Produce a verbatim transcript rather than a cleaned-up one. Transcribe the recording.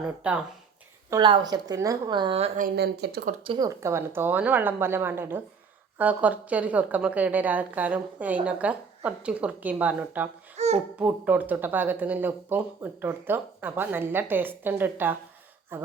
കേട്ടോ. നമ്മൾ ആവശ്യത്തിന് അതിനനുസരിച്ച് കുറച്ച് സുർക്ക പറഞ്ഞു. തോനെ വെള്ളം പോലെ വേണ്ടത്, കുറച്ചൊരു സുർക്ക, നമ്മൾ കേടുവരാതിരിക്കാനും അതിനൊക്കെ കുറച്ച് സുർക്കയും പറഞ്ഞു കേട്ടോ. ഉപ്പും ഇട്ട് കൊടുത്തു കേട്ടോ. പാകത്തിനുള്ള ഉപ്പും ഇട്ട് കൊടുത്തു. അപ്പോൾ നല്ല ടേസ്റ്റ് ഉണ്ട് കേട്ടോ. അപ്പോൾ.